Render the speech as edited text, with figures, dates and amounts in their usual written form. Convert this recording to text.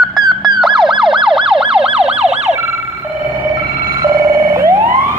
(no speech)